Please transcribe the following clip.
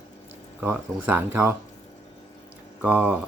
ก็สงสารเขา ก็